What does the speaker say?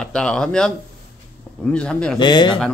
갔다 하면 음료수 한 병이나 네. 나가는.